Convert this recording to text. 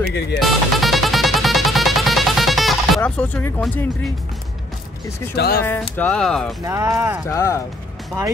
गिर गया। और आप सोच रहे होंगे कौन सी एंट्री इसके शो में है? स्टाफ ना स्टाफ। भाई।